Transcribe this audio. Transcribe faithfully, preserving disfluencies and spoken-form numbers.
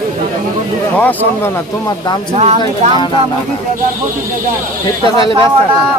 পছন্দ না তোমার দাম। না, না, না, সেটা চাইলে ব্যবসা।